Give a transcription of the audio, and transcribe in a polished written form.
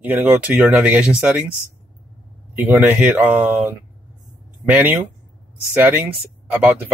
You're going to go to your navigation settings. You're going to hit on menu, settings, about device.